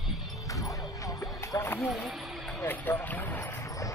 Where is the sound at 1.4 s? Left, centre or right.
Left.